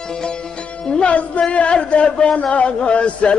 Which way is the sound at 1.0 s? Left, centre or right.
Left.